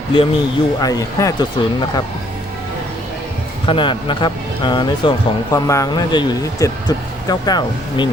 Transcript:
Realme UI 5.0 นะครับ ขนาดนะครับในส่วนของความบางน่าจะอยู่ที่ 7.99 มิล